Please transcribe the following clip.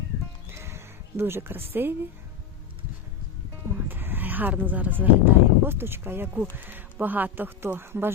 Дуже красиві. От. Гарно зараз виглядає хосточка, яку багато хто бажає.